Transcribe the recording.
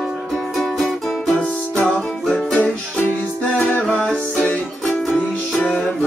Bus stop where she's there, I say, please share.